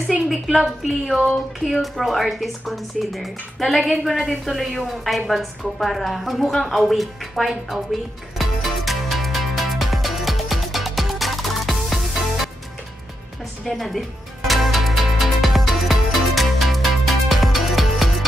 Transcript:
Using the Club Clio Kill Pro Artist Concealer. Lalagyan ko na din tuloy yung eye bags ko para magmukhang awake. Wide awake. Tapos dyan na din.